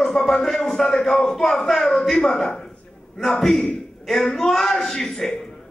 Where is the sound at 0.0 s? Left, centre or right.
Centre.